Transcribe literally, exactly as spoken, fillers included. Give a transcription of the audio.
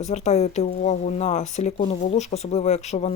Звертайте увагу на силіконову ложку, особливо якщо вона.